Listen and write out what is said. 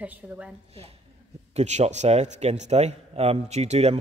Push for the win. Yeah. Good shots there again today. Do you do them